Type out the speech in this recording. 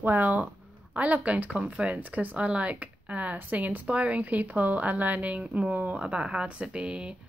Well, I love going to conference because I like seeing inspiring people and learning more about how to be